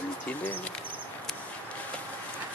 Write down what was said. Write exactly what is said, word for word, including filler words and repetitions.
Полиэтилена.